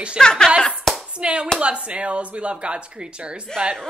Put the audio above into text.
Yes, snail. We love snails. We love God's creatures, but